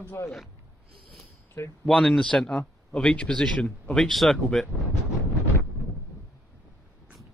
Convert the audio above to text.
One in the centre of each position, of each circle bit.